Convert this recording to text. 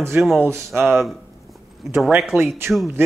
Zumos directly to